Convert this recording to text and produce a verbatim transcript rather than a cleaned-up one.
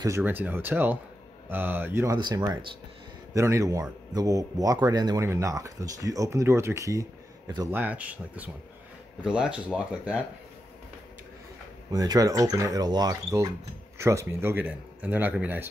Because you're renting a hotel, uh, you don't have the same rights. They don't need a warrant. They will walk right in. They won't even knock. They'll just you open the door with their key. If the latch, like this one, if the latch is locked like that, when they try to open it, it'll lock. They'll, trust me, they'll get in, and they're not gonna be nice.